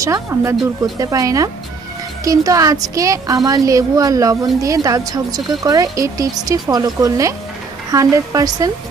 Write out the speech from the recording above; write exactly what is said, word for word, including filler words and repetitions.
আমরা দূর করতে পারি না। কিন্তু আজকে আমার লেবু আর লবণ দিয়ে দাঁত ঝকঝকে করার এই টিপসটি ফলো করলে হান্ড্রেড পারসেন্ট।